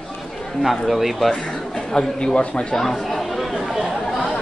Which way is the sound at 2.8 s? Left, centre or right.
Centre.